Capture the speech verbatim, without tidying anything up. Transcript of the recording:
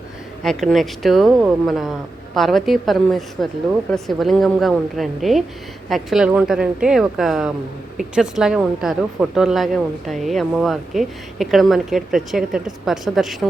అక్కడ నెక్స్ట్ మన పార్వతీ పరమేశ్వర్లు ఇక్కడ శివలింగంగా ఉంటారండి. యాక్చువల్ ఎలా ఉంటారంటే ఒక పిక్చర్స్ లాగా ఉంటారు, ఫోటోలాగే ఉంటాయి అమ్మవారికి. ఇక్కడ మనకి ప్రత్యేకత అంటే స్పర్శ దర్శనం.